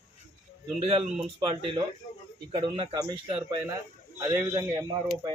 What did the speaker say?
దుండిగల్ మున్సిపాలిటీలో ఇక్కడ ఉన్న కమిషనర్ పైన, అదేవిధంగా ఎంఆర్ఓ పైన.